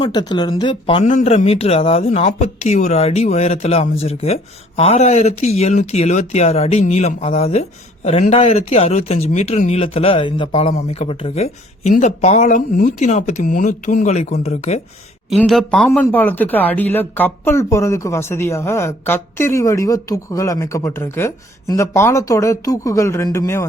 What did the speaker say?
மட்டத்திலிருந்து 12.5 மீட்டர், அதாவது 41 அடி உயரத்துல அமைஞ்சிருக்கு. 6776 அடி நீளம், அதாவது 2065 மீட்டர் நீளத்துல இந்த பாலம் அமைக்கப்பட்டிருக்கு. இந்த பாலம் 143 தூண்களை கொண்டிருக்கு. இந்த பாம்பன் பாலத்துக்கு அடியில கப்பல் போறதுக்கு வசதியாக கத்திரி வடிவ தூக்குகள் அமைக்கப்பட்டிருக்கு. இந்த பாலத்தோட தூக்குகள் ரெண்டுமே.